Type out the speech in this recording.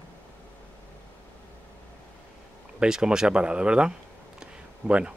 ¿Veis cómo se ha parado, verdad? Bueno,